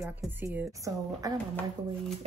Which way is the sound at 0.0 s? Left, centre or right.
Centre.